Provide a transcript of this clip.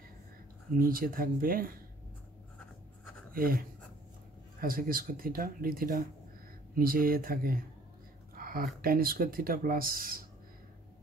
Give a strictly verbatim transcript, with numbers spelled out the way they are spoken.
নিচে থাকবে a sec square theta d theta, নিচে এ থাকে। আর tan square theta plus.